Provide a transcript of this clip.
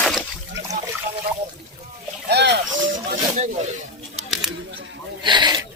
হ্যাঁ।